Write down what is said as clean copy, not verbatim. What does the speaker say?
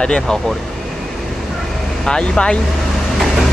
来电头火力，181。